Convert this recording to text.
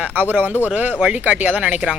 அவரை வந்து ஒரு வழிகாட்டியாக தான் நினைக்கிறாங்க.